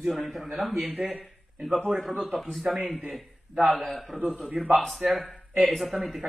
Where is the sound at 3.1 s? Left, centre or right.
Centre.